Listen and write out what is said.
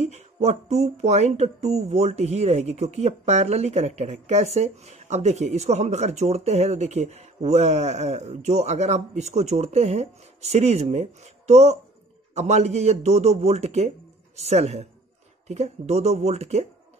वह 2.2 वोल्ट ही रहेगी, क्योंकि ये पैरेलली कनेक्टेड है। कैसे? अब देखिए इसको हम अगर जोड़ते हैं तो देखिए जो अगर आप इसको जोड़ते हैं सीरीज में तो अब मान लीजिए ये 2-2 वोल्ट के सेल है, ठीक है, 2-2 वोल्ट के।